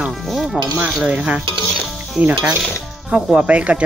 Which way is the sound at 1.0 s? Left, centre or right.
Right.